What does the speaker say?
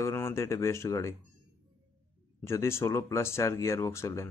মধ্যে এটা বেস্ট গাড়ি, যদি 16+4 গিয়ার বক্সের নেন।